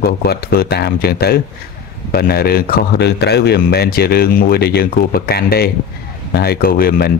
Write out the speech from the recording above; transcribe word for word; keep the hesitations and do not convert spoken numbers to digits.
ក៏គាត់ធ្វើតាមអញ្ចឹងទៅ។ ប៉ុន្តែរឿងខុសរឿងត្រូវវាមិនមែនជារឿងមួយដែលយើងគួរប្រកាន់ទេ ហើយក៏វាមិន